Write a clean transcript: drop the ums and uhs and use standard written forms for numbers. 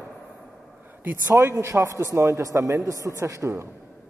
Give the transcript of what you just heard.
Die Zeugenschaft des Neuen Testamentes zu zerstören.